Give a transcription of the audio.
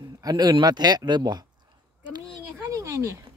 อันอื่นมาแทะเลยบ่ ก็มีไงคะนี่ไงนี่